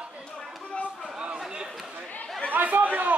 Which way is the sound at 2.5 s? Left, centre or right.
Right.